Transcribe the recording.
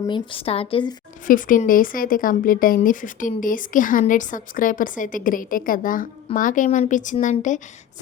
మేము స్టార్ట్ చేసి 15 డేస్ అయితే కంప్లీట్ అయింది. 15 డేస్కి 100 సబ్స్క్రైబర్స్ అయితే గ్రేటే కదా. మాకేమనిపించిందంటే.